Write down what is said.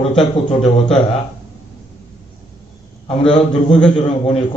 পুত্র দেবতা, আমরা দুর্ভাগ্যজনক মনে।